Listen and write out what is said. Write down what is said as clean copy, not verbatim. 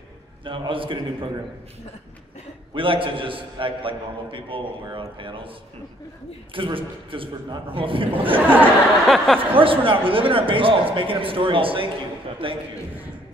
No, I'll just get a new program. We like to just act like normal people when we're on panels. Because we're not normal people. Of course we're not. We live in our basements making up stories. Oh, thank you. Thank you.